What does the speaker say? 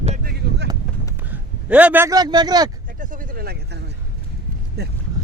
এ bag রাখ, bag রাখ। একটা ছবি তুলে লাগে তারপরে।